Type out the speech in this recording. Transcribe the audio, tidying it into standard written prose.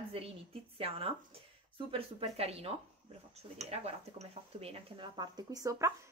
Zerini Tiziana, super super carino, ve lo faccio vedere, guardate come è fatto bene anche nella parte qui sopra.